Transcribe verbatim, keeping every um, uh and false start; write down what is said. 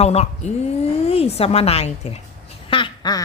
เนาะเอ้ยสมานายแท้ ฮ่าฮ่า